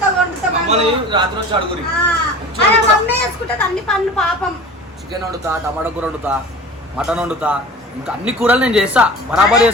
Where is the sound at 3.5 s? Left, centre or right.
Centre.